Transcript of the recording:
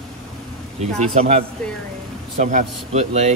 So you can see some have split legs.